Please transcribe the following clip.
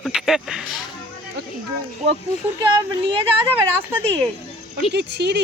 কুকুরকে নিয়ে যাওয়া যাবে রাস্তা দিয়ে? ওর কি ছিঁড়ি?